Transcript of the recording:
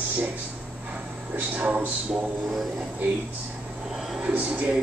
Sixth. There's Tom Smallwood at 8. You see Danny.